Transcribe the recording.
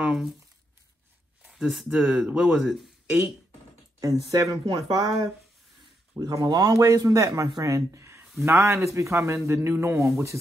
What was it? 8 and 7.5. We come a long ways from that, my friend. 9 is becoming the new norm, which is